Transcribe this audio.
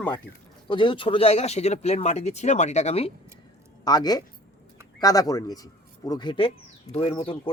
মাটি। তো যেহেতু ছোটো জায়গা সেই জন্য প্লেন মাটি দিচ্ছি না, মাটিটাকে আমি আগে কাদা করে নিয়েছি, পুরো ঘেটে দইয়ের মতন করে।